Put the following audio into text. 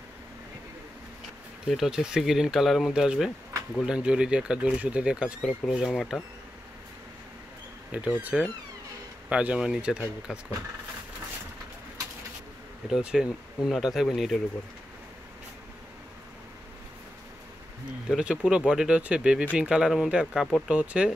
তো এটা হচ্ছে সি গ্রিন কালারের মধ্যে আসবে, গোল্ডেন জরি দিয়ে জরি সুতো দিয়ে কাজ করা পুরো জামাটা। এটা হচ্ছে পায়জামার নিচে থাকবে কাজ করা। এটা হচ্ছে উন্নাটা থাকবে নেটের উপর। তো এটা হচ্ছে পুরো বডিটা হচ্ছে বেবি পিঙ্ক কালারের মধ্যে, আর কাপড়টা হচ্ছে